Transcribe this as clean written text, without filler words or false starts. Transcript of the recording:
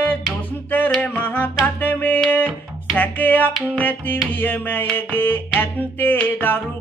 දොස්තර මහතට මෙය සැකයක් ඇති විය මැයගේ ඇත්තේ දරු.